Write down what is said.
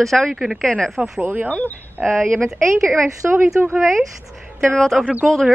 Zou je kunnen kennen van Florian. Je bent één keer in mijn story toen geweest. Toen hebben we wat over de Golden.